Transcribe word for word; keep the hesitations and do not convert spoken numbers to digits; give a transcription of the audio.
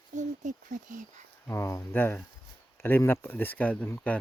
Inte kvateba. Oh, there. Kalim na diska ka.